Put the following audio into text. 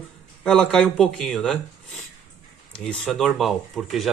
Ela cai um pouquinho, né? Isso é normal, porque já